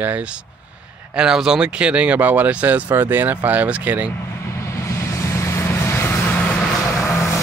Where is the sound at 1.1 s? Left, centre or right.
Centre.